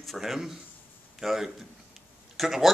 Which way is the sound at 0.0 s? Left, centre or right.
Centre.